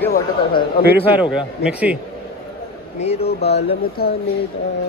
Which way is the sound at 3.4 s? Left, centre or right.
Left.